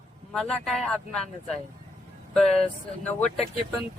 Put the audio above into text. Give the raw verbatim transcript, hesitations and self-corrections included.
मला काय अभिमानच आहे. बस नव्वद टक्के पण.